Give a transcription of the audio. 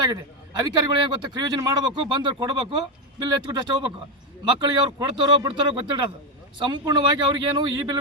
ಆಗಿದೆ. ಅಧಿಕಾರಿಗಳು ಏನು ಗೊತ್ತಾ, ಕ್ರಿಯೋಜನೆ ಮಾಡಬೇಕು, ಬಂದು ಕೊಡಬೇಕು, ಬಿಲ್ ಎತ್ಕೊಂಡು ಅಷ್ಟೇ ಹೋಗ್ಬೇಕು. ಮಕ್ಕಳಿಗೆ ಅವ್ರು ಕೊಡ್ತಾರೋ ಬಿಡ್ತಾರೋ ಗೊತ್ತಿಲ್ಲ. ಅದು ಸಂಪೂರ್ಣವಾಗಿ ಅವ್ರಿಗೇನು ಈ ಬಿಲ್.